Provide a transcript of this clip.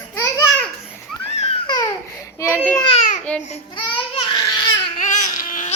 ఏంటి ఏంటి?